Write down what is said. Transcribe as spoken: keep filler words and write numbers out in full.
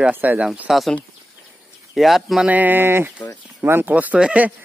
ৰাস্তাই যাম। চাচোন, ইয়াত মানে ইমান কষ্টহে।